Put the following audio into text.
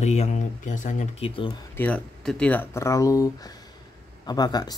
Yang biasanya begitu, tidak terlalu apa kak.